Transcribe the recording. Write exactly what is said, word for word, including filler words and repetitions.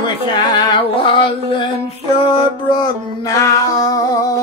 Wish I was in Sherbrooke now.